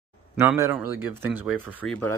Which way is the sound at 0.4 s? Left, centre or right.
Centre.